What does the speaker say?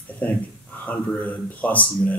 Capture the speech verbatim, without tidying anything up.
I think, a hundred plus units.